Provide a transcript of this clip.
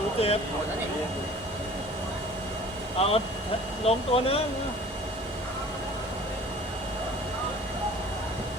เจ็บ เอาลงตัวนึง